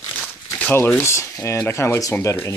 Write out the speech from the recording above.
colors, and I kind of like this one better anyway.